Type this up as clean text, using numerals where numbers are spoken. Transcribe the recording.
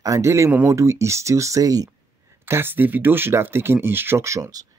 And Dele Momodu is still saying that Davido should have taken instructions.